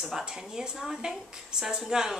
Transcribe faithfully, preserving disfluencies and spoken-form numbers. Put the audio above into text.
About ten years now, I think. So it's been going on.